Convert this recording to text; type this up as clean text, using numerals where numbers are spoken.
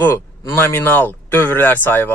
Bu nominal dövrlər sayı var.